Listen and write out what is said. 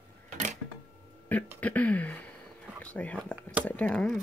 Actually, I have that upside down.